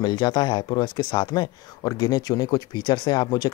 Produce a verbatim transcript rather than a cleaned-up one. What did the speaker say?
मिल जाता है हाइपरओएस के साथ में, और गिने चुने कुछ फीचर्स है। आप मुझे।